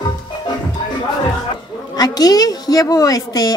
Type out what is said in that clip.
Aquí llevo